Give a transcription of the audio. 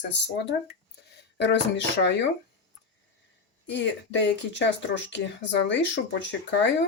Це сода. Розмішаю. І деякий час трошки залишу, почекаю.